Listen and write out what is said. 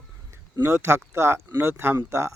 न थकता न थांबता.